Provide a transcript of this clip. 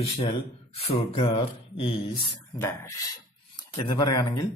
Sugar is dash എന്ന് പറയുകയാണെങ്കിൽ.